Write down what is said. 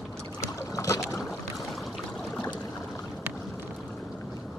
(no speech)